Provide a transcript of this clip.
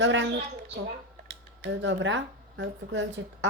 Dobra, no to. Dobra. A w ogóle gdzie...